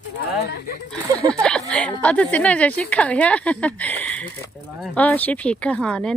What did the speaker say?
Ob tug txiv neej tseem sib khawm thiab. Sib phim kawg hos ne.